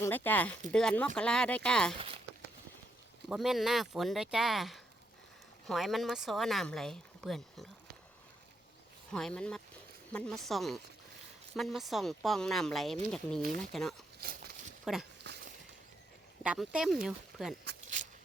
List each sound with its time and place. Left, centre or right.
0.0 s speech: centre
3.2 s speech: centre
9.1 s speech: centre
14.2 s speech: right
14.9 s speech: centre
15.3 s a sound: right
16.4 s speech: centre